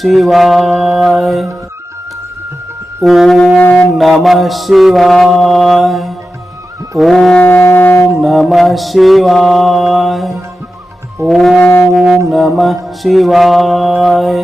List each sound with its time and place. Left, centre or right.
0.0 s mantra: centre
3.0 s mantra: centre
3.6 s music: left
3.9 s mantra: centre
7.4 s wind instrument: left
8.1 s mantra: centre
11.9 s music: centre
12.3 s mantra: centre